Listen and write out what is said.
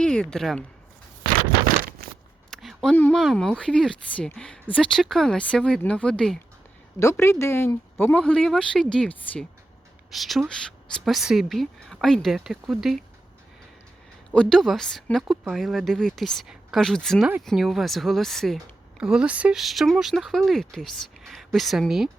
Відра. Он мама у хвіртці зачекалася, видно, води. Добрий день, помогли вашій дівці. Що ж, спасибі, а йдете куди? От до вас на Купайла дивитись, кажуть, знатні у вас голоси. Голоси, що можна хвалитись. Ви самі.